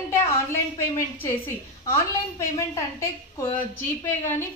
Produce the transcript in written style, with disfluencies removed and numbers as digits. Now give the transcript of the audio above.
అంటే online payment చేసి, online payment అంటే జీపే కానీ.